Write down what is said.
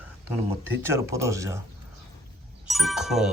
그거는 뭐 대체로 포도주자. 수컷.